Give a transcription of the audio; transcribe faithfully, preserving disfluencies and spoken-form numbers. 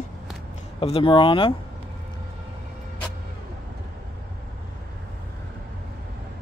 Of the Murano.